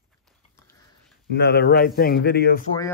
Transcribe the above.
Another right thing video for you.